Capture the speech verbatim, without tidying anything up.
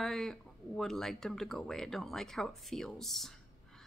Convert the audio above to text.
I would like them to go away. I don't like how it feels.